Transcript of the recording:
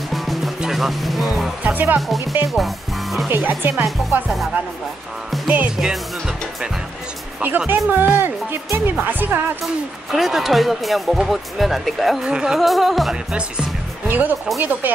잡채가? 잡채밥 고기 빼고 이렇게 야채만 볶아서 나가는 거야. 네, 두 개는 못 빼나요? 이거 빼면 이게 빼면 맛이가 좀. 그래도 저희가 그냥 먹어보면 안 될까요? 만약에 뺄 수 있으면. 이것도 고기도 빼.